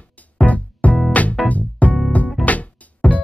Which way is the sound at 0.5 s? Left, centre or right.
Left.